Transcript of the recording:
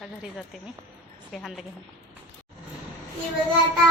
आता घरी जाते मी विहानला घेऊन. हे बघा आता.